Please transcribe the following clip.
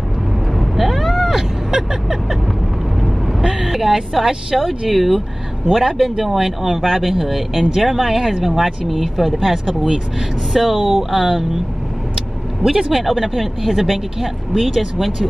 Hey guys, so I showed you what I've been doing on Robinhood, and Jeremiah has been watching me for the past couple weeks. So we just went and opened up his bank account. We just went to